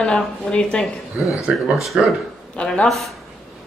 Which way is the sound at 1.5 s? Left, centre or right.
Centre.